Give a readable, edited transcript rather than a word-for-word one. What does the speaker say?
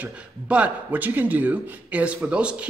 But what you can do is for those